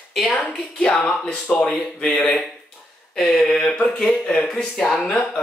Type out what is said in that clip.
E anche chi ama le storie vere, perché Christiane